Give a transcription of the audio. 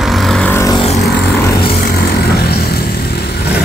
(no speech)